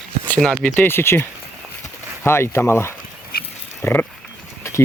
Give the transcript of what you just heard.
Ціна 2000. Гайта мала. Пр. Такий.